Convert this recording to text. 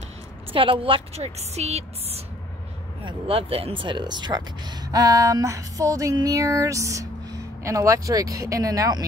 It's got electric seats. I love the inside of this truck. Folding mirrors and electric in and out mirrors.